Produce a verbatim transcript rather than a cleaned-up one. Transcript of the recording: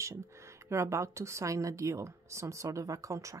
You're about to sign a deal, some sort of a contract.